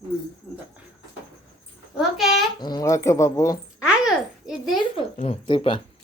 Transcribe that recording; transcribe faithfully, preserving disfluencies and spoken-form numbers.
Okay. ఉమ్, okay బాబు. ఆగు, ఇది తీర్పు. ఉమ్, తీపా.